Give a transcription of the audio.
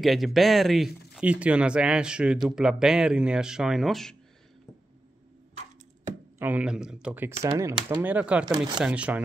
Egy Barry, itt jön az első dupla Barrynél sajnos. Oh, nem tudok x, nem tudom, miért akartam x, sajnos.